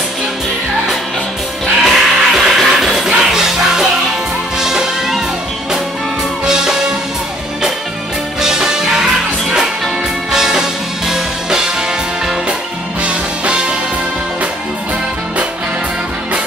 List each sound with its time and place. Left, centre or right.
1.8 s music: centre
6.4 s music: centre
8.4 s music: centre
13.0 s music: right